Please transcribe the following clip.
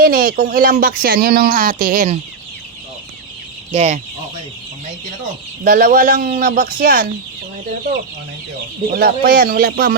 Eh, kung ilang box yan, yun ang hatiin. Yeah. Okay, pang 90 na to. Dalawa lang na box yan. Pang 90 na to. Oh, 90 oh. Wala pa yan, wala pa.